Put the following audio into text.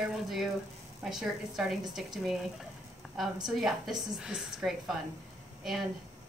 Will do. My shirt is starting to stick to me. So yeah, this is great fun. And